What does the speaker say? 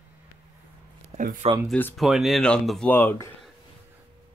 And from this point in on the vlog,